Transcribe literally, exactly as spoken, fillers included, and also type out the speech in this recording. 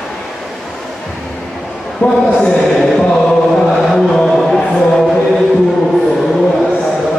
Quarta serie, Paolo Muro, Venturuzzo, due.